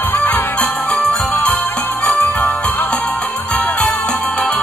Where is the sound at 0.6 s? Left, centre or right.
Centre.